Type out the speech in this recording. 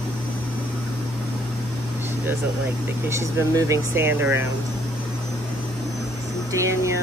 She doesn't like that she's been moving sand around. Some Danio.